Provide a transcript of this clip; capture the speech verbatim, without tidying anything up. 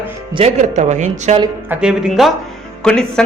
జాగ్రత్త వహించాలి. అదేవిధంగా కొన్ని.